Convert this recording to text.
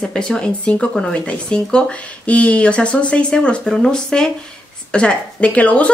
Ese precio en 5,95 y, o sea, son 6 euros, pero no sé, o sea, de que lo uso.